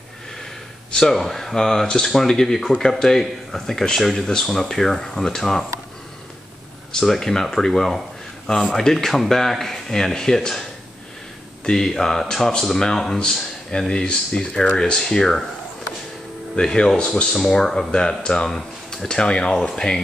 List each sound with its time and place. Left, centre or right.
0.9 s speech: centre
6.9 s speech: centre; by 14.8 s left
14.8 s speech: centre
16.5 s speech: centre
17.3 s speech: centre
17.9 s speech: left